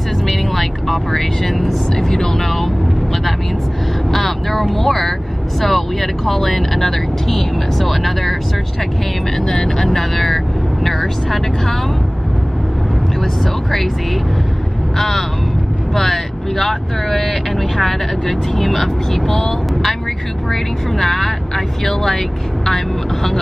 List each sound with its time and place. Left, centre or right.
0.3 s speech: centre
4.1 s speech: centre
9.4 s speech: left
9.8 s speech: centre
15.0 s speech: centre
20.9 s speech: centre